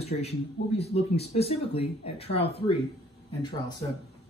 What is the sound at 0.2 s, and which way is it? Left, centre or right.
Speech, left.